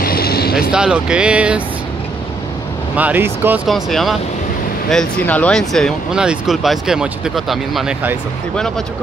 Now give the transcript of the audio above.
Está lo que es mariscos, ¿cómo se llama? El sinaloense. Una disculpa, es que Mochiteco también maneja eso. Y bueno, pachuco,